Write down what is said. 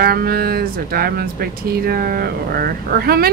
Pajamas or Diamonds by Tita or how many.